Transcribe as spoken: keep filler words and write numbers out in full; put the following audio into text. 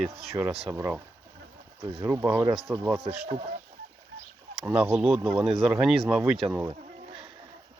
Вчора собрав. Тобто, грубо говоря, сто двадцять штук на голодну вони з організму витягнули.